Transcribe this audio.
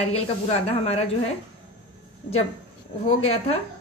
नारियल का बुरादा हमारा जो है जब हो गया था।